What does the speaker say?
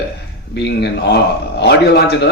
Being an audio launch.